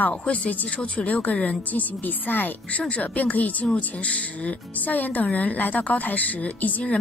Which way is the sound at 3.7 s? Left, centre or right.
Left.